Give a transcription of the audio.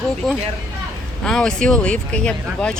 Боку. А, ось і оливки я бачу.